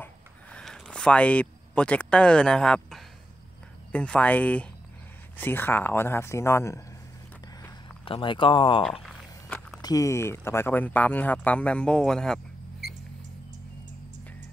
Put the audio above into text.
ไฟโปรเจคเตอร์นะครับ เป็นไฟ สีขาวนะครับซีนอน ต่อไปก็เป็นปั๊มนะครับ ปั๊ม Brembo นะครับ